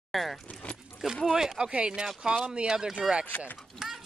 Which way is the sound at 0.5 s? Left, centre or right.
Left.